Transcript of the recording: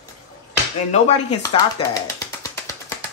And nobody can stop that.